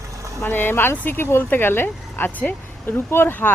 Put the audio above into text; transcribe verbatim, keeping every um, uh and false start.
মানে মানসিকই বলতে গেলে আছে রূপোর হার।